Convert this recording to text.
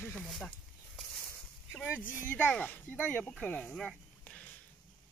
是什么蛋？是不是鸡蛋啊？鸡蛋也不可能啊。